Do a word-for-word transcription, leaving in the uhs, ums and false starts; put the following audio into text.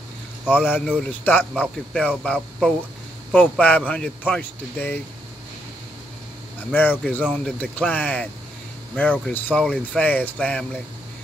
All I know, the stock market fell about four, four, five hundred points today. America's on the decline. America's falling fast, family.